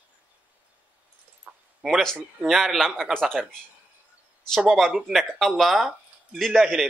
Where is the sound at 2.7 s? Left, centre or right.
Centre.